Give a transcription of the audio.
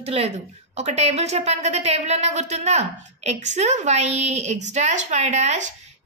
గుర్తులేదు. ఒక టేబుల్ చెప్పాను కదా, టేబుల్ అన్నా గుర్తుందా? X Y X dash Y dash.